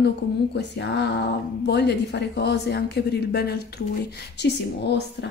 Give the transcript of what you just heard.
Comunque si ha voglia di fare cose anche per il bene altrui, ci si mostra.